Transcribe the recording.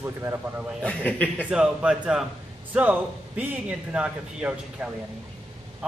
Looking that up on our way up here. So being in Panaca, Pioche, and Caliente,